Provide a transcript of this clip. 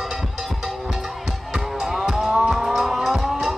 (no speech)